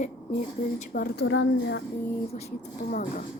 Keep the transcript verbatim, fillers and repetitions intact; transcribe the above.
być bardzo ranny i właśnie to pomaga.